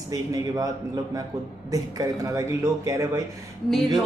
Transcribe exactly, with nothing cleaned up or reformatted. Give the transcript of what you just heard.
देखने के बाद मतलब मैं खुद देख कर इतना था कि लोग कह रहे भाई। नहीं।